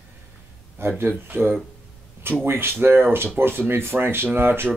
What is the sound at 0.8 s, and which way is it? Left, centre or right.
Speech, right.